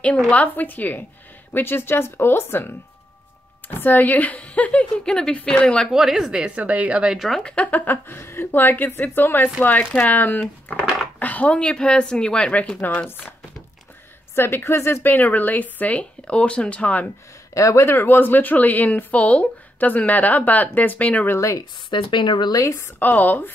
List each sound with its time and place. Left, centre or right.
0.3 s a woman's voice: left
5.9 s speech: centre
7.5 s a woman's voice: centre
14.3 s a woman's voice: left
17.6 s a woman's voice: left; by 21.3 s centre
21.3 s speech: left
21.9 s speech: left
22.6 s speech: left
22.9 s a woman's voice: left